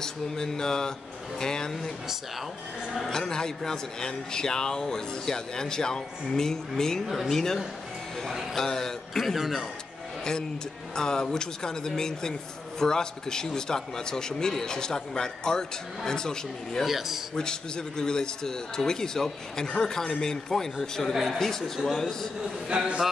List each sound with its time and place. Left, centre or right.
0.0 s a man's voice: centre
3.1 s a man's voice: centre
9.1 s a man's voice: centre
11.0 s a man's voice: centre
16.8 s speech: centre
17.4 s a man's voice: centre